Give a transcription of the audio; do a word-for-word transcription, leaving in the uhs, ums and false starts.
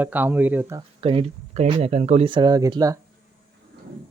काम वगैरे होता. कनेडी कनेडी नाही, कणकवली सगळा घेतला.